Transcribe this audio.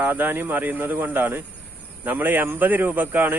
പ്രാധാന്യം അറിയുന്നത് കൊണ്ടാണ് നമ്മൾ 80 രൂപക്കാണ്.